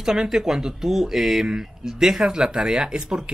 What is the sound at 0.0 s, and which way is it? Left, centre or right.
Speech, centre.